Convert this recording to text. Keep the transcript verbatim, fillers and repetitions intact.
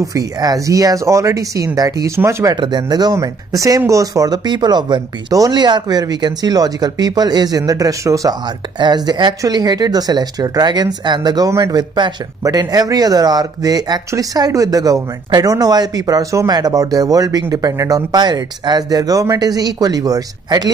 Luffy, as he has already seen that he is much better than the government. The same goes for the people of One Piece. The only arc where we can see logical people is in the Dressrosa arc, as they actually hated the Celestial Dragons and the government with passion. But in every other arc, they actually side with the government. I don't know why people are so mad about their world being dependent on pirates, as their government is equally worse. At least